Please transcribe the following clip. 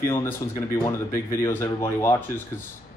Feeling this one's going to be one of the big videos everybody watches because